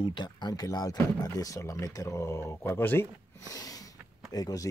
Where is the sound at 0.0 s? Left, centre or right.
Left.